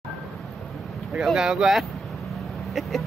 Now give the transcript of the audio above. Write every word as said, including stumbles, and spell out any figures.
Agak pegang kuat.